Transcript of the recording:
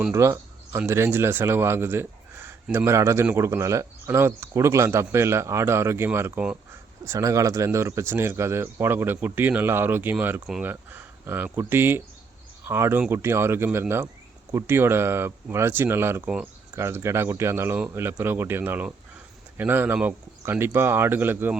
ரூபா அந்த ரேஞ்சில் செலவு ஆகுது இந்த மாதிரி அடர்தீவனம் கொடுக்கறனால. ஆனால் கொடுக்கலாம், தப்பே இல்லை. ஆடு ஆரோக்கியமாக இருக்கும். சன காலத்தில் எந்த ஒரு பிரச்சனையும் இருக்காது. போடக்கூடிய குட்டியும் நல்லா ஆரோக்கியமாக இருக்குங்க. குட்டி ஆடும் குட்டியும் ஆரோக்கியமாக இருந்தால் குட்டியோட வளர்ச்சி நல்லாயிருக்கும். அது கெடா குட்டியாக இருந்தாலும் இல்லை பிறவை குட்டியாக இருந்தாலும். ஏன்னா நம்ம கண்டிப்பாக ஆடுகளுக்கு.